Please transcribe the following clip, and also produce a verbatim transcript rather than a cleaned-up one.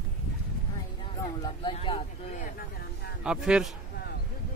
अब फिर।